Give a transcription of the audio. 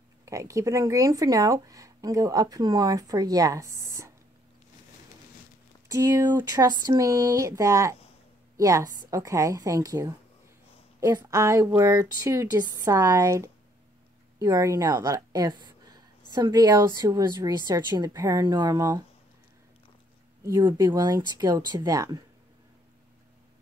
Okay, keep it in green for no and go up more for yes. Do you trust me that, yes, okay, thank you. If I were to decide, you already know that if somebody else who was researching the paranormal, you would be willing to go to them.